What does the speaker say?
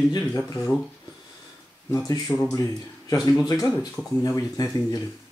Неделю я прожил на 1000 рублей. Сейчас не буду загадывать, сколько у меня выйдет на этой неделе.